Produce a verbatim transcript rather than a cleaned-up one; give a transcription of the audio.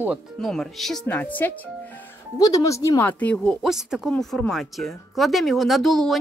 Лот номер шістнадцять. Будемо знімати його ось в такому форматі. Кладемо його на долонь.